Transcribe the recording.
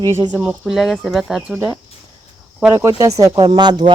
বিষ হয়েছে, মুখ খুলে গেছে ব্যথা ছুটে। পরে কইতেছে, কয় মা ধোয়া।